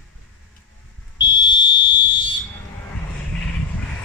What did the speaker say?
(no speech)